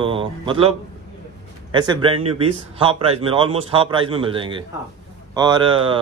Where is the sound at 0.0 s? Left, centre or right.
Centre.